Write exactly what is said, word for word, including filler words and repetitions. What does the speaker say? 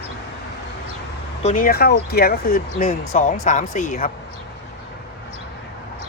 ตัวนี้จะเข้าเกียร์ก็คือ หนึ่ง สอง สาม สี่ ครับ